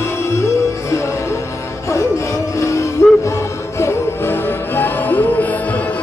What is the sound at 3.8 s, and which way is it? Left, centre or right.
Music, left.